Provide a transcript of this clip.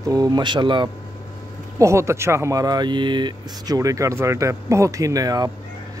तो माशाल्लाह बहुत अच्छा हमारा ये इस जोड़े का रिज़ल्ट है, बहुत ही नायाब।